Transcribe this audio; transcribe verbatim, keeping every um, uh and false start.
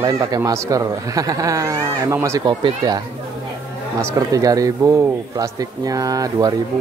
Lain pakai masker. Emang masih covid ya? Masker tiga ribu, plastiknya dua ribu.